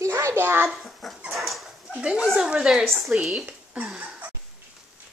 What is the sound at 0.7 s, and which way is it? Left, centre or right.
Speech, centre.